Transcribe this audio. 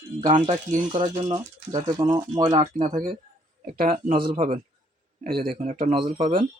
গানটা ক্লিন করার জন্য যাতে কোনো ময়লা আটকে না থাকে একটা নজল পাবেন। এই যে দেখুন, একটা নজল পাবেন।